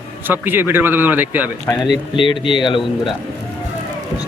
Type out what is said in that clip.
সব কিছু এই ভিডিওর মাধ্যমে তোমরা দেখতে পাবে। ফাইনালি প্লেট দিয়ে গেল বন্ধুরা।